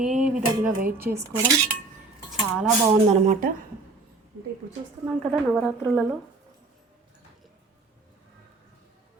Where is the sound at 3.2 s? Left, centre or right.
Right.